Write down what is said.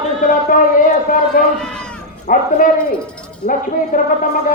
ఆశీస్సులతో ASR bulls Attuluri Lakshmi Tirupatamma.